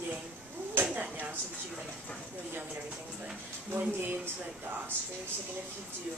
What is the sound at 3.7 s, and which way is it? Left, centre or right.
Speech, right.